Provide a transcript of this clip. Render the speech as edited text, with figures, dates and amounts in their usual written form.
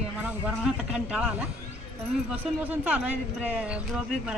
मला उभा राहून आता कंटाळा आला, तर मी बसून बसून चालू आहे ग्रो बॅग.